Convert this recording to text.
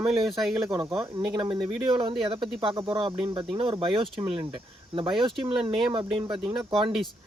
தமிழ் விவசாயிகளுக்கு வணக்கம். இன்றைக்கி நம்ம இந்த வீடியோவில் வந்து எதை பற்றி பார்க்க போகிறோம் அப்படின்னு பார்த்தீங்கன்னா, ஒரு பயோஸ்டிமுலண்ட். அந்த பயோஸ்டிமுலண்ட் நேம் அப்படின்னு பார்த்தீங்கன்னா காண்டிஸ்.